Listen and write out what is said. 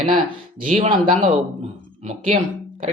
ஏன்னா ஜீவனம் தாங்க முக்கியம்.